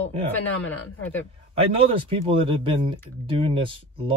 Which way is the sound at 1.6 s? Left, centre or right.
Centre.